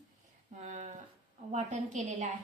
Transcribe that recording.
वाटण केलेलं आहे.